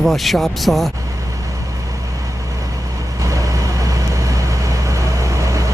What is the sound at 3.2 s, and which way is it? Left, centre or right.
Vehicle, right.